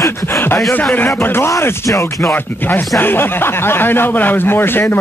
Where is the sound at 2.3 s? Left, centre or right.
Left.